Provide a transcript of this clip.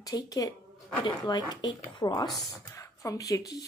Take it, put it like a cross from here to